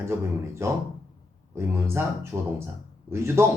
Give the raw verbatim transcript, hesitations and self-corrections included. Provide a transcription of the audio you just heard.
간접 의문이죠. 의문사, 주어 동사. 의주동.